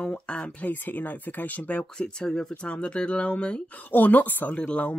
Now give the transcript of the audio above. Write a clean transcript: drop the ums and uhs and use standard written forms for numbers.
And please hit your notification bell because it tells you every time that little old me, or not so little old